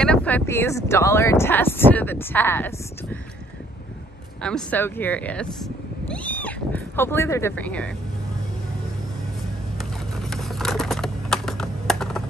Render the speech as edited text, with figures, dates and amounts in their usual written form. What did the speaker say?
I'm gonna put these dollar tests to the test. I'm so curious. Hopefully they're different here.